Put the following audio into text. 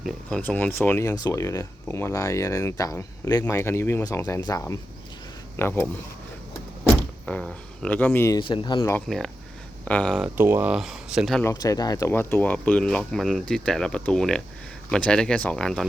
เนี่ยคอนโซลนี่ยังสวยอยู่เลยพวงมาลัยอะไรต่างๆ เลขไมล์คันนี้วิ่งมา203,000นะครับผม แล้วก็มีcentral lock เนี่ย ตัว central lock ใช้ได้ แต่ว่าตัวปืนล็อกมันที่แต่ละประตูเนี่ย มันใช้ได้แค่ 2 อันตอน